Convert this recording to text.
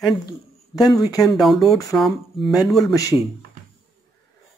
And then we can download from manual machine.